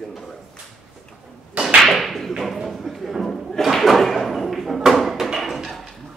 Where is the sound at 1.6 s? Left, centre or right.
Centre.